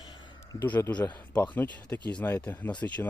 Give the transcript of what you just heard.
Дуже-дуже пахнуть. Такий, знаєте, насичена.